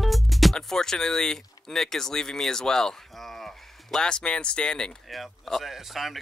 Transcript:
Unfortunately, Nick is leaving me as well. Last man standing. Yeah, it's time to